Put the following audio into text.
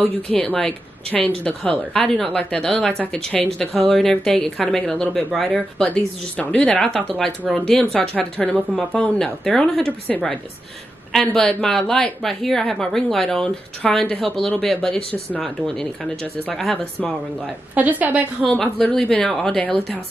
You can't like change the color. I do not like that. The other lights I could change the color and everything and kind of make it a little bit brighter, but these just don't do that. I thought the lights were on dim, so I tried to turn them up on my phone. No, they're on 100% brightness. But my light right here, I have my ring light on, trying to help a little bit, but it's just not doing any kind of justice. Like, I have a small ring light. I just got back home. I've literally been out all day. I left the house.